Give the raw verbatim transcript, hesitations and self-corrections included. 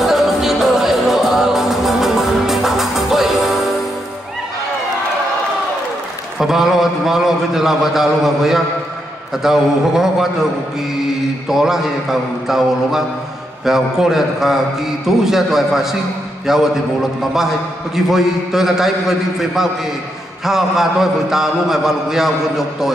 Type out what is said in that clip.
Whamalo atu malo pite la whatalunga koia, ka tau hokohoko atu ki tōlahi e kau tau olonga, pe au kore atu ka ki tūsi atu ai whasi, pe au atu mō lotu mamahe, ko ki foi toenga taimu koe ni whe mau ke hao kā toe foi tālunga e walu kuia au koe ni oktoe.